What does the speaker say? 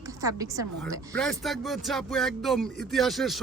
Fabrics এর মধ্যে। Price থাকবে হচ্ছে আপু একদম ইতিহাসের।